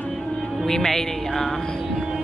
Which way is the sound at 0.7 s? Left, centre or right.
Centre.